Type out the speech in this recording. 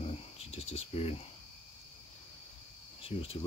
And she just disappeared. She was too